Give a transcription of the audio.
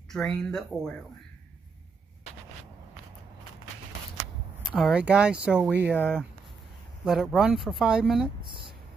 Drain the oil. Alright guys, so we let it run for 5 minutes.